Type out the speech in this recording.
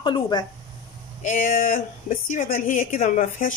مقلوبة. بس بدل هي كده ما فيهاش.